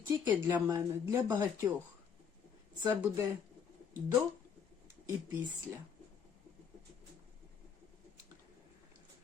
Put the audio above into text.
Тільки для мене, для багатьох. Це буде до і після.